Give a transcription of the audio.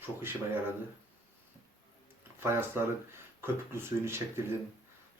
Çok işime yaradı. Fayansların köpüklü suyunu çektirdim.